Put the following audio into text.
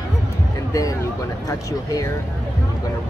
And then you're gonna touch your hair and you're gonna